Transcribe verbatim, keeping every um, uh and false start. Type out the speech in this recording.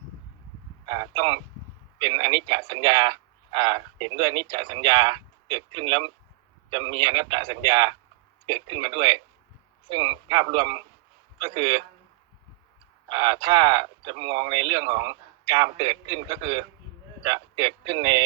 อ่าต้องเป็นอนิจจสัญญาอ่าเห็นด้วยอนิจจสัญญาเกิดขึ้นแล้วจะมีอนัตตสัญญาเกิดขึ้นมาด้วย ซึ่งภาพรวม ก็คือ อ่าถ้าจะมองในเรื่องของกามเกิดขึ้นก็คือ จะเกิดขึ้นใน